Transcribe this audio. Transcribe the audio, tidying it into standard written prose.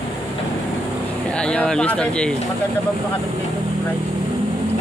Ayun, Mr. J. Maganda bang pakabit dito? Right.